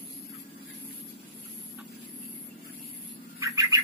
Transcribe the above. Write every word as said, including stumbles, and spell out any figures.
(no speech)